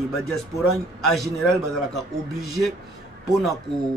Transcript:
Badiaspora en général bazalaka obligé mpona.